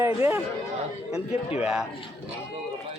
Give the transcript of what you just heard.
ఇది ఎంత చెప్తివా?